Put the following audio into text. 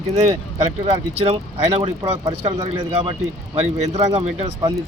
కిందే కలెక్టర్ గారికి ఇచ్చినాము. అయినా కూడా ఇప్పుడు పరిష్కారం జరగలేదు. కాబట్టి మరి యంత్రాంగం వెంటనే స్పందించి.